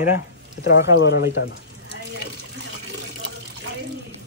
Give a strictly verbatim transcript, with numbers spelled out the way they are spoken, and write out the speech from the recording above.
Mira, qué trabajadora la Aitana.